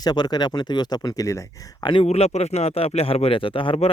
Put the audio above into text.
अशा प्रकारे आपण इथं व्यवस्थापन केलेलं आहे. आणि उरला प्रश्न आता आपल्या हरभऱ्याचा, तर हरभरा.